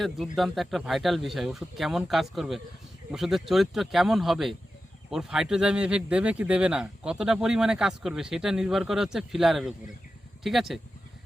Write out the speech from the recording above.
দুর্দান্ত একটা ভাইটাল বিষয়। ওষুধ কেমন কাজ করবে, ওষুধের চরিত্র কেমন হবে, ওর ফাইটোজাইম এফেক্ট দেবে কি দেবে না, কতটা পরিমাণে কাজ করবে, সেটা নির্ভর করে হচ্ছে ফিলারের উপরে, ঠিক আছে।